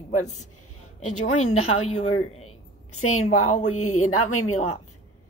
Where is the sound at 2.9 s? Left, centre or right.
Left.